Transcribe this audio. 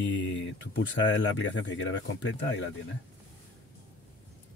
Y tú pulsas en la aplicación que quieras ver completa y la tienes.